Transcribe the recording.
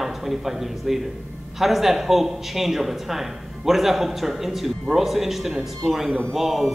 25 years later? How does that hope change over time? What does that hope turn into? We're also interested in exploring the walls.